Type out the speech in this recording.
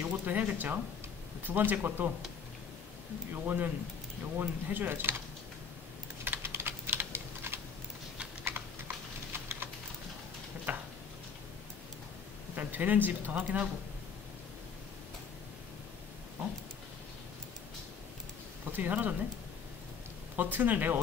요것도 해야겠죠. 두 번째 것도 요건 해줘야죠. 됐다. 일단 되는지부터 확인하고. 어? 버튼이 사라졌네? 버튼을 내가